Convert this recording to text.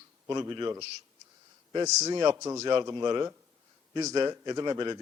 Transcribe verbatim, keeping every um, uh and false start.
Bunu biliyoruz. Ve sizin yaptığınız yardımları biz de Edirne Belediyesi